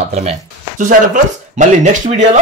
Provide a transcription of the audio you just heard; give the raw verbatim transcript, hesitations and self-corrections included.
మాత్రమే. చూసారా ఫ్రెండ్స్, మళ్ళీ నెక్స్ట్ వీడియోలో.